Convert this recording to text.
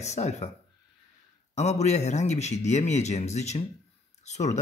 Eksi alfa. Ama buraya herhangi bir şey diyemeyeceğimiz için soruda